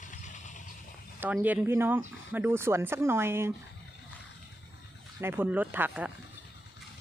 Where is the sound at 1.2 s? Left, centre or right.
Centre.